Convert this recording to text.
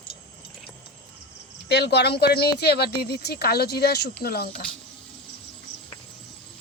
তেল গরম করে নিয়েছি, এবার দিয়ে দিচ্ছি কালো জিরা, শুকনো লঙ্কা।